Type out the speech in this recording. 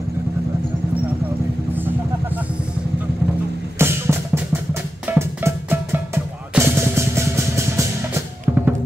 (no speech)